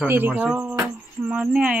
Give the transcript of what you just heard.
तेरिका, मर्ने।